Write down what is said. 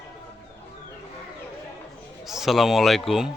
আসসালামু আলাইকুম।